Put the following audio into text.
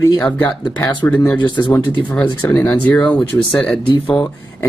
I've got the password in there just as 123456789 0, which was set at default.